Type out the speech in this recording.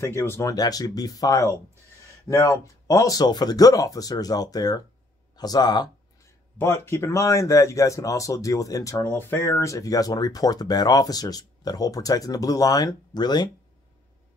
Think it was going to actually be filed. Now, also for the good officers out there, huzzah. But keep in mind that you guys can also deal with internal affairs if you guys want to report the bad officers. That whole protecting the blue line, really?